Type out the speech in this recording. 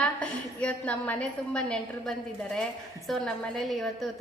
ಇವತ್ತು ನಮ್ಮ ಮನೆ ತುಂಬ ನೆಂಟರು ಬಂದಿದ್ದಾರೆ. ಸೊ ನಮ್ಮ ಮನೇಲಿ ಇವತ್ತು.